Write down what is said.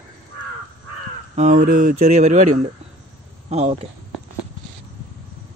ആ, ഒരു ചെറിയ പരിപാടിയുണ്ട്. ആ, ഓക്കെ.